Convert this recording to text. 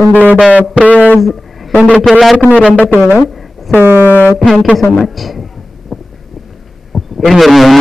உங்களோட ப்ரேயர்ஸ் எங்களுக்கு எல்லாருக்குமே ரொம்ப தேவை. So thank you so much. இருங்க இருங்க.